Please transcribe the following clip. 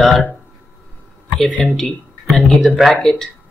FMT and give the bracket.